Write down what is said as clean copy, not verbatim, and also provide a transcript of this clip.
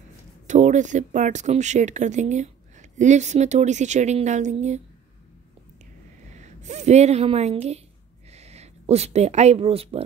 थोड़े से पार्ट्स को हम शेड कर देंगे, लिप्स में थोड़ी सी शेडिंग डाल देंगे। फिर हम आएंगे उस पर आईब्रोज पर।